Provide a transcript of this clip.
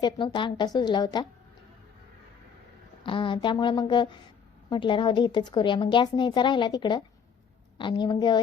येत नव्हता, अंगठा सुजला होता. त्यामुळे मग म्हटलं राहू दे, इथंच करूया. मग गॅस न्यायचा राहिला तिकडं आणि मग.